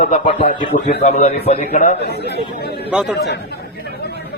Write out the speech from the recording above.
पट्टाची कुस्ती चालू झाली पलीकडं.